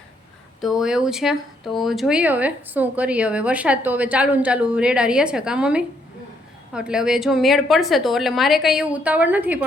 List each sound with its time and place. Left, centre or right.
0.6 s speech: centre